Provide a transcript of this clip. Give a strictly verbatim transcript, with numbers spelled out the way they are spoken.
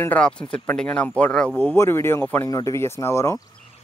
Option set பண்ணிட்டீங்கன்னா நான் போடுற ஒவ்வொரு வீடியோ உங்கள் ஃபோனுக்கு நோட்டிஃபிகேஷனாக வரும்.